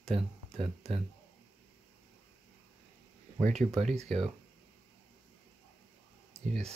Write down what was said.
Dun, dun, dun. Where'd your buddies go? You just